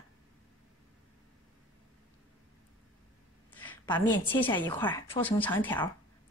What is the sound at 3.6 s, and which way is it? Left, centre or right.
A woman's voice, centre.